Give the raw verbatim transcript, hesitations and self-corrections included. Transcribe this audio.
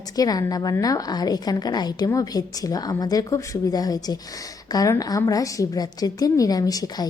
আজকে রান্নাবান্না আর এখানকার আইটেমও ভেজ ছিল, আমাদের খুব সুবিধা হয়েছে, কারণ আমরা শিবরাত্রির দিন নিরামিষই খাই।